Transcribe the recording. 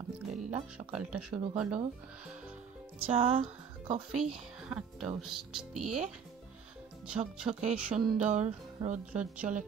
আলহামদুলিল্লাহ, সকালটা শুরু হলো চা, কফি আর টোস্ট দিয়ে। ঝকঝকে সুন্দর রৌদ্রোজ্জ্বল।